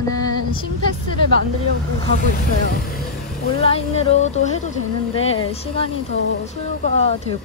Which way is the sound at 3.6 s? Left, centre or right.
Left.